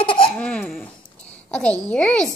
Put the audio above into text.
Okay, yours.